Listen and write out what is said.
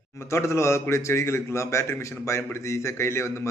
நம்ம தோட்டத்தில் வரக்கூடிய செடிகளுக்கெல்லாம் பேட்டரி மிஷின் பயன்படுத்தி ஈஸியாக கையிலே வந்து.